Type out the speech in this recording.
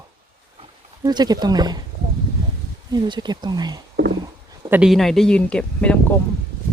ไม่รู้จะเก็บตรงไหน ไม่รู้จะเก็บตรงไหน แต่ดีหน่อยได้ยืนเก็บไม่ต้องก้ม